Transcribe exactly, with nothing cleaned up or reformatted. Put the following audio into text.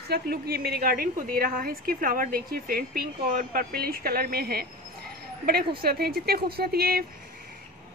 खूबसूरत लुक ये मेरे गार्डन को दे रहा है। इसके फ्लावर देखिए फ्रेंड, पिंक और पर्पलिश कलर में है, बड़े खूबसूरत हैं। जितने खूबसूरत ये।